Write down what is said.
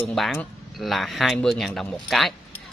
Bán là 20.000 đồng một cái.